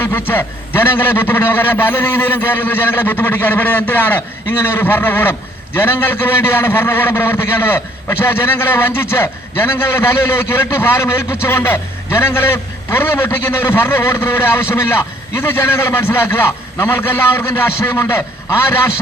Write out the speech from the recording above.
ഏൽപ്പിച്ച് ജനങ്ങളെ ബുദ്ധിമുട്ടി. നമുക്കറിയാം, പല രീതിയിലും കേരളത്തിൽ ജനങ്ങളെ ബുദ്ധിമുട്ടിക്കുകയാണ്. ഇവിടെ എന്തിനാണ് ഇങ്ങനെ ഒരു ഭരണകൂടം? ജനങ്ങൾക്ക് വേണ്ടിയാണ് ഭരണകൂടം പ്രവർത്തിക്കേണ്ടത്. പക്ഷേ ആ ജനങ്ങളെ വഞ്ചിച്ച് ജനങ്ങളുടെ തലയിലേക്ക് ഇരട്ടി ഭാരം ഏൽപ്പിച്ചുകൊണ്ട് ജനങ്ങളെ പൊറുതിമുട്ടിക്കുന്ന ഒരു ഭരണകൂടത്തിലൂടെ ആവശ്യമില്ല. ഇത് ജനങ്ങൾ മനസ്സിലാക്കുക. നമ്മൾക്കെല്ലാവർക്കും രാഷ്ട്രീയമുണ്ട്. ആ രാഷ്ട്രീയ.